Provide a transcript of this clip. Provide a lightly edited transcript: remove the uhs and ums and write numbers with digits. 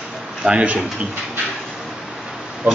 答案就选 B。